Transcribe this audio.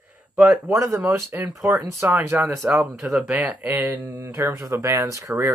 But one of the most important songs on this album to the band, in terms of the band's career,